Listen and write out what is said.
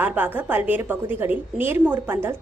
சார்பாக பல்வேறு பகுதிகளில் நீர்மோர் பந்தல்.